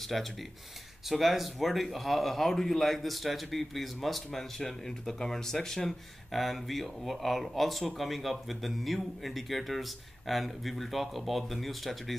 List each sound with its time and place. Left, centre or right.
0.0 s speech: centre
6.3 s speech: centre